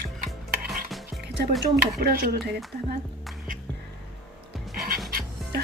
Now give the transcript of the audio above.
케첩을 좀 더 뿌려줘도 되겠다만. 자,